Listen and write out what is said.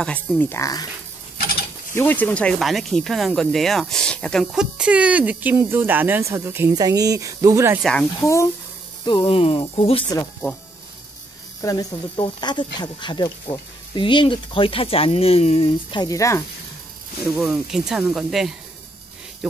같습니다. 요거 지금 저희가 마네킹 입혀놓은 건데요. 약간 코트 느낌도 나면서도 굉장히 노블하지 않고 또 고급스럽고 그러면서도 또 따뜻하고 가볍고 또 유행도 거의 타지 않는 스타일이라 이거 괜찮은 건데.